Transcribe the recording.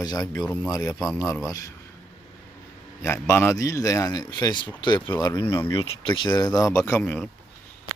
Acayip yorumlar yapanlar var. Yani bana değil de yani Facebook'ta yapıyorlar, bilmiyorum. YouTube'dakilere daha bakamıyorum.